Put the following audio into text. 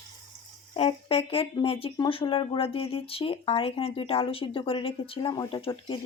এক packet magic মশলার গুঁড়া দিয়ে দিচ্ছি। আর এখানে দুইটা আলু সিদ্ধ করে রেখেছিলাম, ওইটা চটকে।